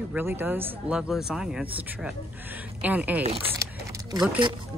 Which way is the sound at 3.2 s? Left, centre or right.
Centre.